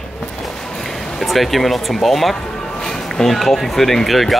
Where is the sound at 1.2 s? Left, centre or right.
Centre.